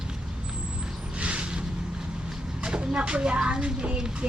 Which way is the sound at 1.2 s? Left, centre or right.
Right.